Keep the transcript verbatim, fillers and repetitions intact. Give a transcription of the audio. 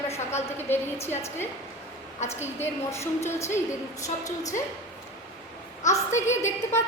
আমরা সকাল থেকে বেরিয়েছি আজকে। আজকে ঈদের মরশুম চলছে, ঈদের উৎসব চলছে। আসতে গিয়ে দেখতে পাচ্ছি।